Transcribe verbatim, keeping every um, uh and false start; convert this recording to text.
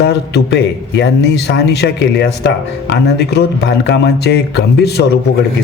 तुपे यांनी शहानिशा केली असता अनधिकृत बांधकामांचे गंभीर स्वरूप उघडकीस.